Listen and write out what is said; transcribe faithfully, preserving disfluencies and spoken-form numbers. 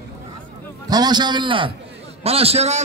Tomoshabinlar. Mana Sherali.